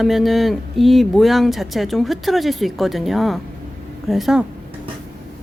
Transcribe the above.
하면은 이 모양 자체가 좀 흐트러질 수 있거든요. 그래서.